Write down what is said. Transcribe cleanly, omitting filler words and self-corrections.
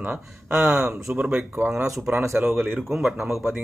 தான். Super bike வாங்கினா சூப்பரான செலவுகள் இருக்கும். பட் நமக்கு பார்த்தீங்கன்னா.